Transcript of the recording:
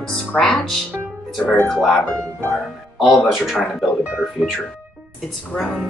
Scratch. It's a very collaborative environment. All of us are trying to build a better future. It's grown.